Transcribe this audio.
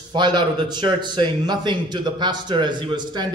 Filed out of the church saying nothing to the pastor as he was standing.